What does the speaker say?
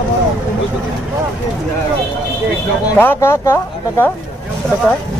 कहाँ कहाँ कहाँ कहाँ?